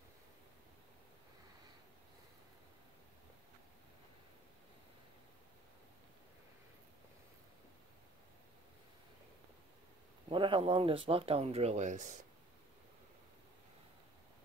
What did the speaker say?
Wonder how long this lockdown drill is.